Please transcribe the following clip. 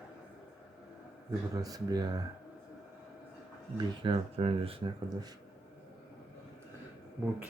Burası bir iki hafta öncesine kadar. Bu.